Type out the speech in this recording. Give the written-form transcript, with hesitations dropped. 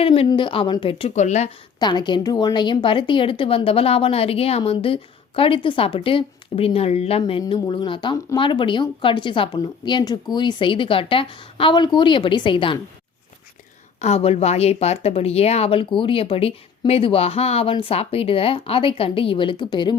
அவளிடமிருந்து அவன் பெற்றுக்கொள்ள தனக்கென்று ஒன்னையும் பருத்தி எடுத்து வந்தவள் அவன் அருகே அமர்ந்து கடித்து சாப்பிட்டு, இப்படி நல்லா மென்று முழுங்கினா தான் மறுபடியும் கடிச்சு சாப்பிடணும் என்று கூறி செய்து காட்ட அவள் கூறியபடி செய்தான். அவள் வாயை பார்த்தபடியே அவள் கூறியபடி மெதுவாக அவன் சாப்பிட அதை கண்டு இவளுக்கு பெரும்